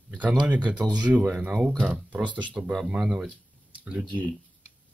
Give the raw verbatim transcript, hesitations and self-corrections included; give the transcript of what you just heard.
Экономика — это лживая наука, просто чтобы обманывать людей.